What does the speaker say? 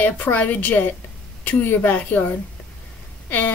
A private jet to your backyard. And